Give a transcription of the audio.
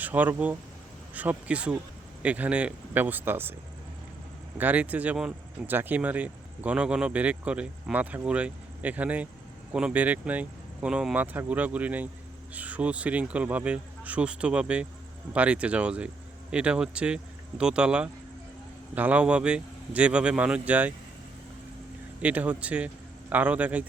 সব কিছু এখানে ব্যবস্থা আছে। গাড়িতে যেমন ঝাঁকি মারে, ঘন ঘন ব্রেক করে, মাথা ঘুরায়, এখানে কোনো ব্রেক নাই, কোনো মাথা ঘোরাঘুরি নেই। সুশৃঙ্খলভাবে সুস্থভাবে বাড়িতে যাওয়া যায়। এটা হচ্ছে দোতলা, ঢালাওভাবে যেভাবে মানুষ যায়। এটা হচ্ছে আরও দেখাইতে।